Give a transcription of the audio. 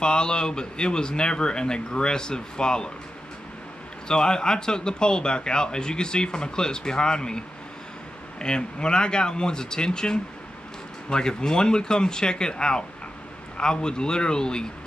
Follow, but it was never an aggressive follow. So I took the pole back out, as you can see from the clips behind me. And when I got one's attention, like if one would come check it out, I would literally